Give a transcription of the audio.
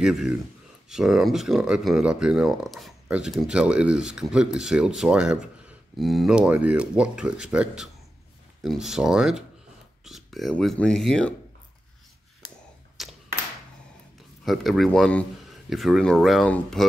Give you. So I'm just going to open it up here now. As you can tell, it is completely sealed, so I have no idea what to expect inside. Just bear with me here. Hope everyone, if you're in around Perth,